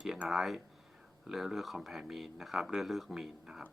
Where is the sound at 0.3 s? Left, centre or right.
Centre.